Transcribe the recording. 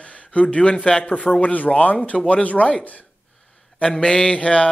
who do in fact prefer what is wrong to what is right, and may